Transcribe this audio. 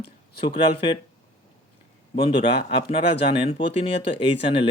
Sucralfate. বন্ধুরা, আপনারা জানেন প্রতিনিয়ত এই চ্যানেলে।